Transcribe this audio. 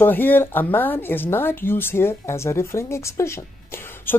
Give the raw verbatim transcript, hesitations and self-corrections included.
So here a man is not used here as a referring expression. So.